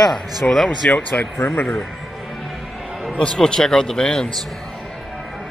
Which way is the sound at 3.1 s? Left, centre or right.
Centre.